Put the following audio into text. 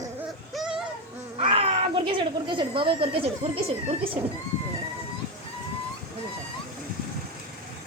కొరికేసాడు, కొరికేసాడు బాబాయ్, కొరికేసాడు, కొరికేసాడు, కొరికేసాడు.